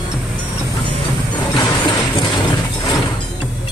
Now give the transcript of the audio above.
(no speech)